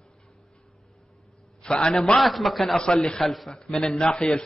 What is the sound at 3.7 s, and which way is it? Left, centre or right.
Speech, centre.